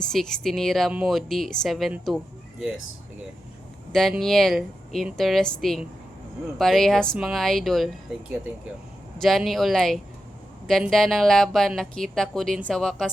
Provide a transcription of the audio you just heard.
6 tinira mo di 7-2. Yes, sige. Daniel, interesting. Parehas mga idol. Thank you, thank you. Johnny Olay, ganda ng laban, nakita ko din sa wakas.